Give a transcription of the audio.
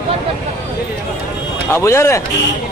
Abuzar.